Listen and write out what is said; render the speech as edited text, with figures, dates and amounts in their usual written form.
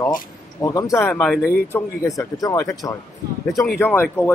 哦，咁即係咪你中意嘅時候就將我哋剔除？你中意將我哋告嘅？